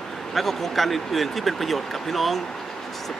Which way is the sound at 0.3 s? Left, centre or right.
Centre.